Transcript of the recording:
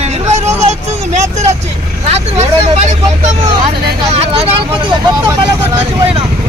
20 రోజులు వచ్చింది మేస్త్రి వచ్చి రాత్రి వర్షం పడి మొత్తము మొత్తం బలగొట్టేసి పోయినా.